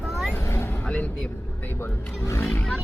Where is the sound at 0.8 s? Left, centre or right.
Left.